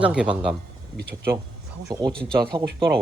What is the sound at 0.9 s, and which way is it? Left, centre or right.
Speech, right.